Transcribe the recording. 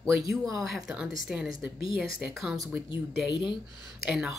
What you all have to understand is the BS that comes with you dating and the